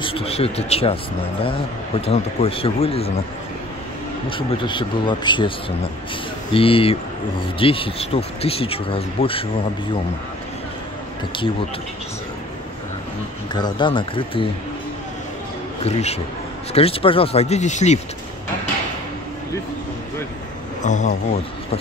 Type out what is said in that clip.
Что все это частное, да? Хоть оно такое все вылизано, но чтобы это все было общественно. И в 10, 100, в 1000 раз большего объема. Такие вот города, накрытые крышей. Скажите, пожалуйста, а где здесь лифт? Лифт сзади. Ага, вот.